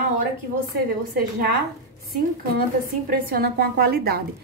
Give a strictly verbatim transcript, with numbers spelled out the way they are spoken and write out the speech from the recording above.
Na hora que você vê, você já se encanta, se impressiona com a qualidade.